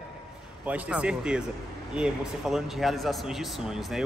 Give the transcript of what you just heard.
Pode ter certeza. E você falando de realizações de sonhos, né?